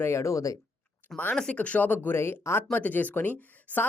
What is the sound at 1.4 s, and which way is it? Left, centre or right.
Speech, centre.